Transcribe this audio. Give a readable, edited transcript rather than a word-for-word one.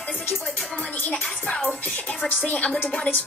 The sicky boy put my money in an escrow. If what you saying, I'm not the one that you.